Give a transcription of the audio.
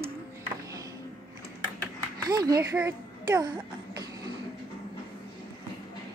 I'm here for a dog.